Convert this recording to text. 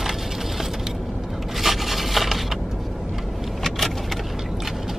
(no speech)